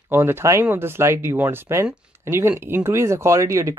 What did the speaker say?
on the time of the slide you want to spend, and you can increase the quality or